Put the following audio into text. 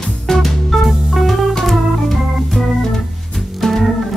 (no speech)